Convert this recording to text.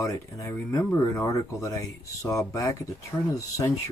It, and I remember an article that I saw back at the turn of the century.